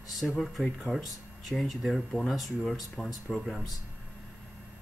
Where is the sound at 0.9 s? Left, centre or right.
Left.